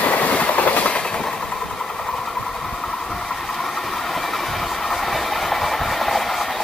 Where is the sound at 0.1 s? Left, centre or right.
Left.